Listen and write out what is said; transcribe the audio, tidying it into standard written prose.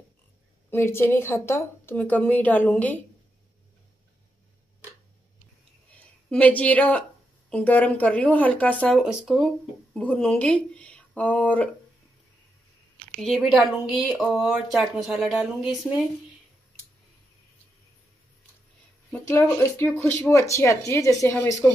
मिर्ची नहीं खाता तो मैं कम ही डालूंगी। मैं जीरा गरम कर रही हूँ, हल्का सा उसको भूनूंगी और ये भी डालूंगी और चाट मसाला डालूंगी इसमें। मतलब इसकी खुशबू अच्छी आती है जैसे हम इसको।